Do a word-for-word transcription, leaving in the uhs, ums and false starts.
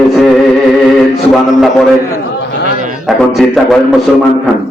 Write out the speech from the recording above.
দিয়েছেন। সুবহানাল্লাহ পড়েন। এখন চিন্তা করেন মুসলমান খান।